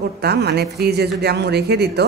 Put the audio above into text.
করতাম, মানে ফ্রিজে যদি আম্মু রেখে দিত।